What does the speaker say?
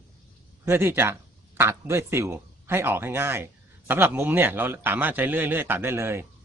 เพื่อที่จะตัดด้วยสิ่วให้ออกให้ง่ายสำหรับมุมเนี่ยเราสามารถใช้เลื่อยๆตัดได้เลย